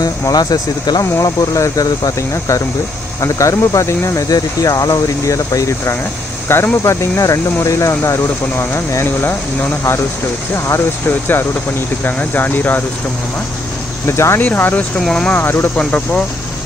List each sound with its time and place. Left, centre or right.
0.0 s speech: left
1.2 s speech: left
3.2 s speech: left
4.3 s speech: left
6.5 s speech: left
8.0 s speech: left
14.0 s speech: left
14.4 s speech: left
15.0 s speech: centre
15.3 s speech: left
15.7 s speech: centre